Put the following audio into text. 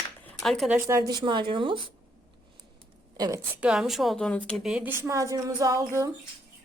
Arkadaşlar, diş macunumuz. Evet, görmüş olduğunuz gibi diş macunumuzu aldım.